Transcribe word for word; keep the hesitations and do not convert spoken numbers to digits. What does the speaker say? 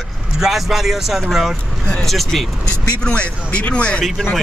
Drives by the other side of the road. Just beep. Just beep and wave. Beep and wave. Beep and wave.